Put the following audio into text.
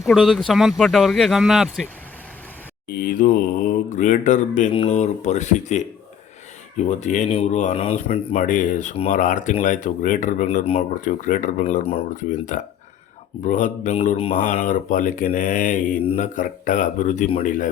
ಕೊಡೋದಕ್ಕೆ ಸಂಬಂಧಪಟ್ಟವ್ರಿಗೆ ಗಮನ ಹರಿಸಿ. ಇದು ಗ್ರೇಟರ್ ಬೆಂಗಳೂರು ಪರಿಸ್ಥಿತಿ. ಇವತ್ತು ಏನು ಇವರು ಅನೌನ್ಸ್ಮೆಂಟ್ ಮಾಡಿ ಸುಮಾರು 6 ತಿಂಗಳಾಯಿತು, ಗ್ರೇಟರ್ ಬೆಂಗಳೂರು ಮಾಡಿಬಿಡ್ತೀವಿ, ಗ್ರೇಟರ್ ಬೆಂಗಳೂರು ಮಾಡಿಬಿಡ್ತೀವಿ ಅಂತ. ಬೃಹತ್ ಬೆಂಗಳೂರು ಮಹಾನಗರ ಪಾಲಿಕೆನೇ ಇನ್ನೂ ಕರೆಕ್ಟಾಗಿ ಅಭಿವೃದ್ಧಿ ಮಾಡಿಲ್ಲ.